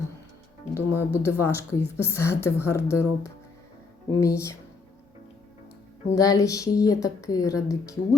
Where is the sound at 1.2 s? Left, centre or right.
Centre.